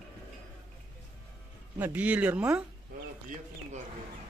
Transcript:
Мына биелер ма? Бие құлындары.